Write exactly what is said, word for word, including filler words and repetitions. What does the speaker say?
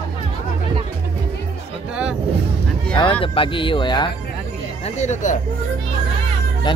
Doktor, nanti ya. I want to bagi you ya. Nanti, doktor. Dan.